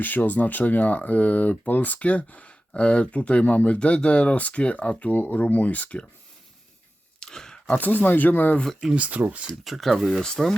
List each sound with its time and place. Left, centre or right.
0.0 s speech: left
7.2 s a sound: centre
7.7 s speech: left
8.9 s speech: right
9.6 s speech: centre